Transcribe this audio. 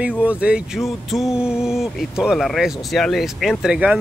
Amigos de YouTube y todas las redes sociales, entregando.